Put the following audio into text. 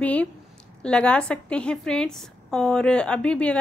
भी लगा सकते हैं फ्रेंड्स। और अभी भी अगर